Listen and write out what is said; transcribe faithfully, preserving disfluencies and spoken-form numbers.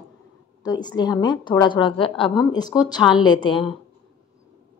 तो इसलिए हमें थोड़ा थोड़ा कर अब हम इसको छान लेते हैं।